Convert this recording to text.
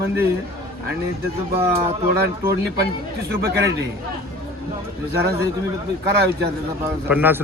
मध्ये आणि त्याचं तोडणी पण 30 रुपये कॅरेट आहे. म्हणजे सरासरी तुम्ही करा विचार त्याचा. 50.